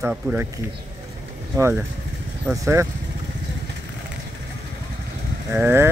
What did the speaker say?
Tá por aqui. Olha, tá certo? É.